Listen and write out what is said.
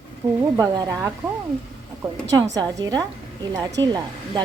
పువ్వు, బగారా ఆకు, కొంచెం సాజీరా, ఇలాచి.